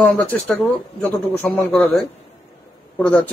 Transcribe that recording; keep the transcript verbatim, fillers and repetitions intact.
আমরা চেষ্টা করবো যতটুকু সম্মান করা যায় করে দেওয়ার।